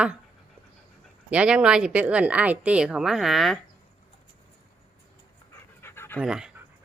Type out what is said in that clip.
เดี๋ยวจักหน่อยสิไปเอิ้นอ้ายเต้เข้ามาหา ว่าน่ะ